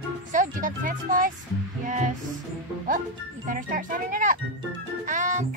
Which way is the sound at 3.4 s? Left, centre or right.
Right.